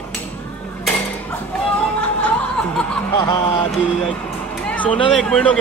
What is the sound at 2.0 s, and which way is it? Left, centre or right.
Music, centre.